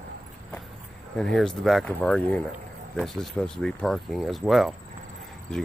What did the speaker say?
And here's the back of our unit. This is supposed to be parking as well. As you